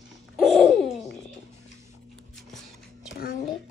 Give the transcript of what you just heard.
Trying to.